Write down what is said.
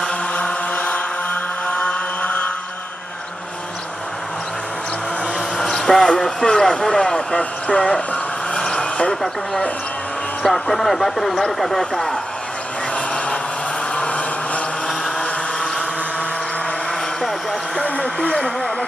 さあ、吉谷博、そして堀拓実、さあ、このバトルになるかどうか。さあ、若干吉谷の方は。